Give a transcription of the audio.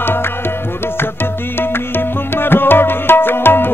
مرشد دی میم مروڑی چوں۔